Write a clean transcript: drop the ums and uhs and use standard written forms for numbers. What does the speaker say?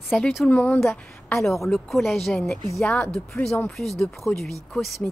Salut tout le monde. Alors le collagène, il y a de plus en plus de produits cosmétiques.